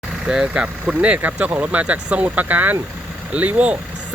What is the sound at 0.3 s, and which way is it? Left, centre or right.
Speech, centre.